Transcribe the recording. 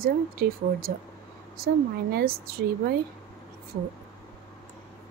3 4 za. So -3 by 4.